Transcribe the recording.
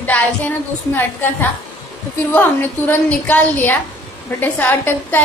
डालते हैं ना तो उसमें अटका था, तो फिर वो हमने तुरंत निकाल दिया। बट ऐसा अटकता।